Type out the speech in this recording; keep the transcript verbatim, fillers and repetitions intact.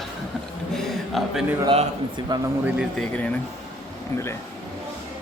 അപ്പം എന്നെ ഇവിടെ പ്രിൻസിപ്പാളിന്റെ മുറിയിൽ ഇരുത്തിയേക്കണേണ്, ഉണ്ടല്ലേ.